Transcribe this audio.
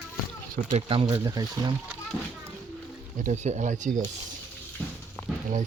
ছোট্ট একটা আম গাছ দেখাইছিলাম। এটা হচ্ছে এলাইচি গাছ। এলাইচি।